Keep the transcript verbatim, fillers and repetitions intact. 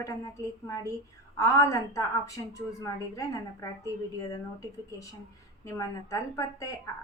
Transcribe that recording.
ಬಟನ್ನ ಕ್ಲಿಕ್ ಮಾಡಿ ಆಲ್ ಅಂತ ಆಪ್ಷನ್ ಚೂಸ್ ಮಾಡಿದರೆ ನನ್ನ ಪ್ರತಿ ವಿಡಿಯೋದ ನೋಟಿಫಿಕೇಷನ್ ನಿಮ್ಮನ್ನು ತಲುಪತ್ತೆ.